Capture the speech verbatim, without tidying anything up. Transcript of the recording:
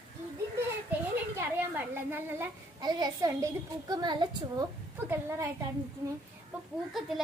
ഇതിന്റെ പേരെനിക്കറിയാൻ പാടില്ല, എന്നാൽ നല്ല നല്ല രസമുണ്ട്. ഇത് പൂക്കുമ്പോൾ നല്ല ചുവപ്പ് കളറായിട്ടാണ് നിൽക്കുന്നത്. അപ്പോൾ പൂക്കത്തില്ല.